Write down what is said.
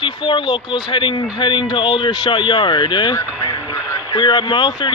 54 locals heading to Aldershot Yard. We're at mile